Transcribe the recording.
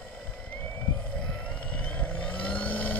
(no speech)